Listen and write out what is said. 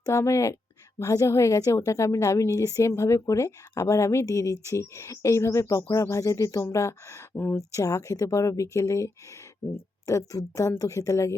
তো আমার ভাজা হয়ে গেছে, ওটাকে আমি নামিয়ে নিজে সেমভাবে করে আবার আমি দিয়ে দিচ্ছি। এইভাবে পকোড়া ভাজা দিয়ে তোমরা চা খেতে পারো বিকেলে, তা দুর্দান্ত খেতে লাগে।